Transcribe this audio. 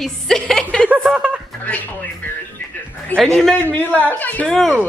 I totally embarrassed you, didn't I? And you made me laugh too.